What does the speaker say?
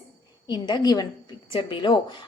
In the given picture below.